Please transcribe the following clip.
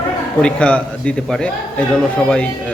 পরীক্ষা দিতে পারে, এজন্য সবাই।